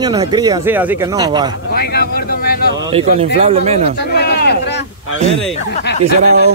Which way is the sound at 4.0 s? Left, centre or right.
Left.